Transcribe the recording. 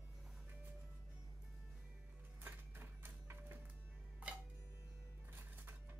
(no speech)